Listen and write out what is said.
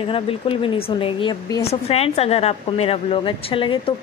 देखना बिल्कुल भी नहीं सुनेगी अब भी। सो फ्रेंड्स, अगर आपको मेरा व्लॉग अच्छा लगे तो।